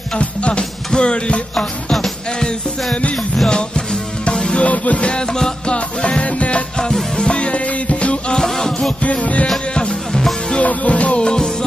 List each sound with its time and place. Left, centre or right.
0.1 s music: left
0.5 s music: left
2.9 s music: left
3.4 s music: left
4.6 s music: left
5.2 s music: left
5.7 s music: left
7.2 s music: left
8.4 s music: centre
9.0 s music: left
10.6 s music: left
11.1 s music: left